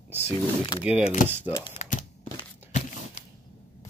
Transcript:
Let's see what we can get out of this stuff.